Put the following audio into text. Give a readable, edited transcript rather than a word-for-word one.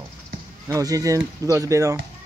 那我先录到这边哦。